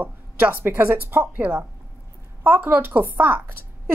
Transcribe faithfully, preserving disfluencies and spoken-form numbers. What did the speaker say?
just because it's popular. Archaeological fact is